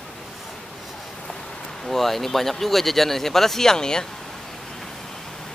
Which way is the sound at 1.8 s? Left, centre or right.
Centre.